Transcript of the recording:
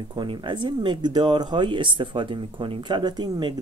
می‌کنیم، از یه مقدارهایی استفاده می‌کنیم که البته این.